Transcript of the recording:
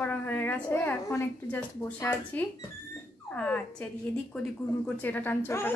করা হয়ে গেছে, এখন একটু জাস্ট বসে আছি। আর চেরি এদিক ওদিক ঘুরঘুর করছে, এটা টানছে ওটা।